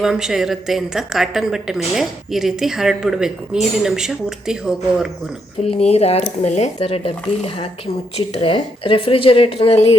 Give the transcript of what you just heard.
ತೇವಾಂಶ ಇರುತ್ತೆ ಅಂತ ಕಾಟನ್ ಬಟ್ಟೆ ಮೇಲೆ ಈ ರೀತಿ ಹರಡ್ಬಿಡ್ಬೇಕು, ನೀರಿನಂಶ ಪೂರ್ತಿ ಹೋಗೋವರೆಗೂ. ಫುಲ್ ನೀರು ಆರಿದ್ಮೇಲೆ ಈ ಥರ ಡಬ್ಬಿಲಿ ಹಾಕಿ ಮುಚ್ಚಿಟ್ರೆ ರೆಫ್ರಿಜರೇಟರ್ನಲ್ಲಿ.